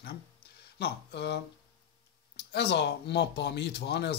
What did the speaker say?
Nem? Na, ez a mappa, ami itt van, ez